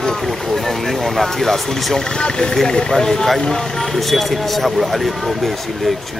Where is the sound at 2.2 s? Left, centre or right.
Left.